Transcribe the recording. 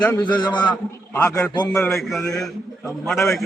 விசேஷமாக ஆக்கள் பொங்கல் வைக்கிறது, மடை வைக்கிறது.